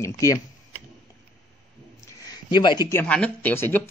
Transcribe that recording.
Nhiễm kiềm. Như vậy thì kiềm hóa nước tiểu sẽ giúp.